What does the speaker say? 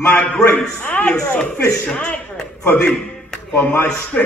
My grace is sufficient for thee, for my strength.